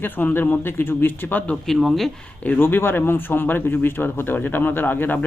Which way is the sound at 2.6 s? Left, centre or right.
Left.